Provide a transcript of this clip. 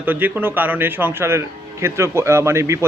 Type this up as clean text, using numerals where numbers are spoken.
যে কোনো কারণে সংসারের ক্ষেত্র মানে বিপদ।